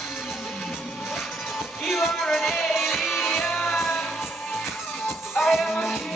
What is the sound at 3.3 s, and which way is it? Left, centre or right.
Music, left.